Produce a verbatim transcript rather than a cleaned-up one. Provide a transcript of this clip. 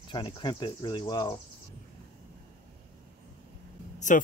Trying to crimp it really well. So.